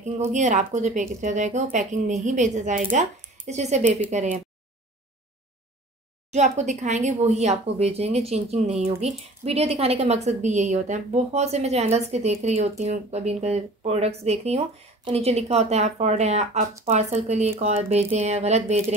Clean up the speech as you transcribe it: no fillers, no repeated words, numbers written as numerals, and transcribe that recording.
Packing होगी और आपको जो भेजा जाएगा वो पैकिंग नहीं भेजा जाएगा, इस चीज़ से बेफिक्र रहें। जो आपको दिखाएंगे वो ही आपको भेजेंगे, चेंजिंग नहीं होगी। वीडियो दिखाने का मकसद भी यही होता है। बहुत से मैं चैनल्स के देख रही होती हूँ, कभी उनका प्रोडक्ट्स देख रही हूँ तो नीचे लिखा होता है आप फ्रॉड हैं, आप पार्सल के लिए कॉल भेजे हैं, गलत भेज रहे हैं।